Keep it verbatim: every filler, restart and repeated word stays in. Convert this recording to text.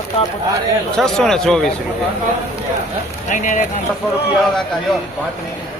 છસો ને ચોવીસ રૂપિયા. છસો રૂપિયા, પાંત્રીસ.